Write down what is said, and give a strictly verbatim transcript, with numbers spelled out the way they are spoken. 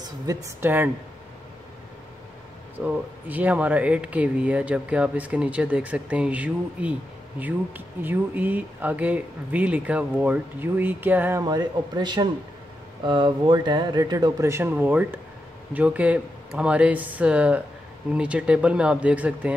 Withstand. तो ये हमारा एट के वी है, जबकि आप इसके नीचे देख सकते हैं U E U U E आगे वी लिखा volt. You ई क्या है, हमारे ऑपरेशन वोल्ट हैं, rated operation volt, जो कि हमारे इस नीचे टेबल में आप देख सकते हैं।